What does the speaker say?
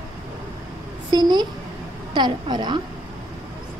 Sine Tar Ara.